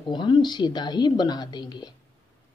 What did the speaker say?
को हम सीधा ही बना देंगे।